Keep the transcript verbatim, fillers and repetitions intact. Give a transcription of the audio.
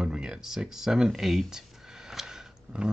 What did we get? Six, seven, eight.